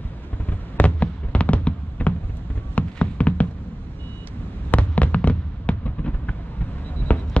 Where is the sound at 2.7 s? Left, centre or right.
Left.